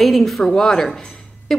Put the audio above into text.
Waiting for water. It